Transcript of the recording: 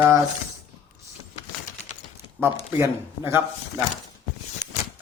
ปรับเปลี่ยนนะครับนะ